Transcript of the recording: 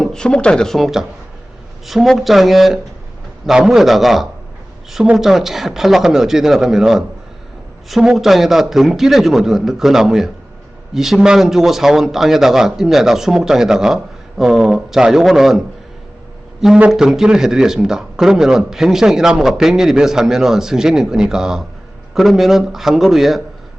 수목장이죠, 수목장. 수목장에 나무에다가 수목장을 잘 팔락하면 어찌 되나 그러면은 수목장에다 등기를 해주면 돼, 그 나무에. 20만 원 주고 사온 땅에다가 임야에다가 수목장에다가 자, 요거는 임목 등기를 해드리겠습니다. 그러면은 평생 이 나무가 100년, 200년 살면은 선생님 거니까 그러면은 한 그루에